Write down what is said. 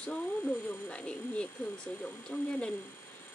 Số đồ dùng loại địa nhiệt thường sử dụng trong gia đình.